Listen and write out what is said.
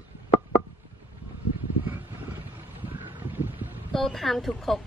So time to cook.